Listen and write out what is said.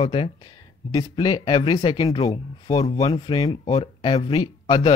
होता है? Display every second row for one frame और एवरी अदर।